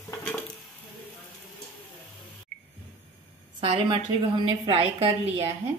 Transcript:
सारे मठरी को हमने फ्राई कर लिया है।